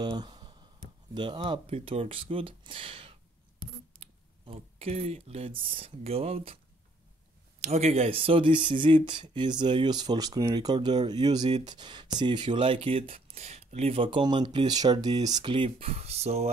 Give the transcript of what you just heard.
the app, it works good. Okay, let's go out. Okay guys, so this is it. It's a useful screen recorder. Use it, see if you like it. Leave a comment, please share this clip so.